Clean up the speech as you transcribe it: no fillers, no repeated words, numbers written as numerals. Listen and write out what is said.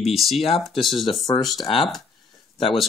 ABC app. This is the first app that was